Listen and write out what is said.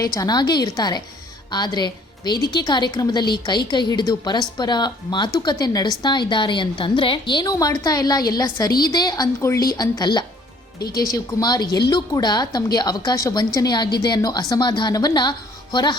ಚೆನ್ನಾಗೇ ಇರ್ತಾರೆ. ಆದರೆ ವೇದಿಕೆ ಕಾರ್ಯಕ್ರಮದಲ್ಲಿ ಕೈ ಕೈ ಹಿಡಿದು ಪರಸ್ಪರ ಮಾತುಕತೆ ನಡೆಸ್ತಾ ಇದ್ದಾರೆ ಅಂತಂದ್ರೆ ಏನೂ ಮಾಡ್ತಾ ಇಲ್ಲ, ಎಲ್ಲ ಸರಿ ಇದೆ ಅಂದ್ಕೊಳ್ಳಿ ಅಂತಲ್ಲ. ಡಿಕೆ ಶಿವಕುಮಾರ್ ಎಲ್ಲೂ ಕೂಡ ತಮಗೆ ಅವಕಾಶ ವಂಚನೆ ಆಗಿದೆ ಅನ್ನೋ ಅಸಮಾಧಾನವನ್ನ ಹೊರ.